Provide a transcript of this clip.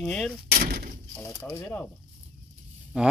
Dinheiro. Olha lá está o Everaldo.